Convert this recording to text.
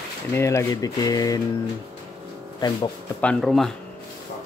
Ini lagi bikin tembok depan rumah.